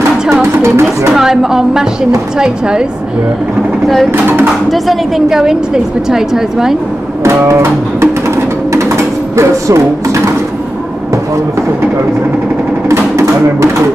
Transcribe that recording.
Multitasking, this time on mashing the potatoes. Yeah. So, does anything go into these potatoes, Wayne? A bit of salt. All the salt goes in, and then we put it.